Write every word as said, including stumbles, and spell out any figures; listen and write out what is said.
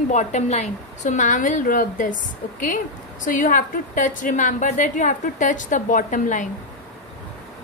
Bottom line. So ma'am will rub this. Okay, so you have to touch, remember that you have to touch the bottom line.